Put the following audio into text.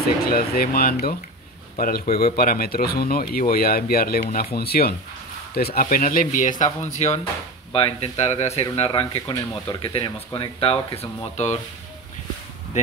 Teclas de mando para el juego de parámetros 1 y voy a enviarle una función. Entonces, apenas le envíe esta función, va a intentar de hacer un arranque con el motor que tenemos conectado, que es un motor de